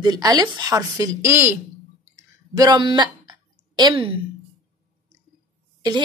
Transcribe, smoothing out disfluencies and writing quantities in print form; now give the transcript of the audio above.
الألف حرف ال A، برم M.